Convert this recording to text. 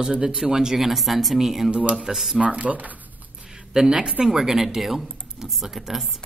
Those are the two ones you're gonna send to me in lieu of the SmartBook. The next thing we're gonna do, let's look at this.